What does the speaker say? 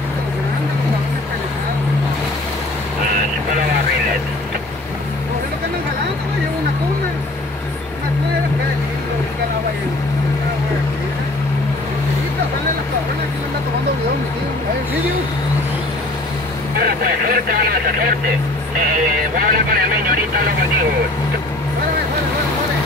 Los grandes, los cabrones penetrados. Ah, los barriletes. Pues es lo que andan jalando, güey, llevo una tuna. Una tuna era qué lindo, brinca la ballena. Ahorita salen las cabrones, aquí le anda tomando video mi tío. ¿Hay video? Bueno, pues suerte, van a hacer suerte. Voy a hablar con el meño, ahorita hablo contigo, güey. Suerte, suerte, suerte, suerte.